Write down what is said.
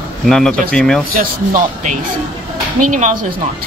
None of the females? Just not Daisy. Minnie Mouse is not.